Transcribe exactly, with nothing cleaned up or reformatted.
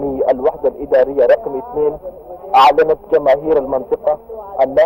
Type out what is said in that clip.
الوحدة الإدارية رقم اثنين، أعلنت جماهير المنطقة أنها.